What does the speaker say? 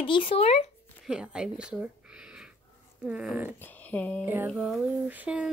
Ivysaur? Yeah, Ivysaur. Okay. Evolution.